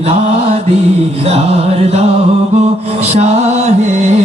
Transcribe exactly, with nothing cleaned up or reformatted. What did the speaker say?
দিদার দাও গো শাহে।